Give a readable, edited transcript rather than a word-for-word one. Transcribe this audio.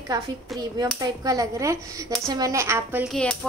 काफ़ी premium type का लग रहा है, जैसे मैंने एप्पल के।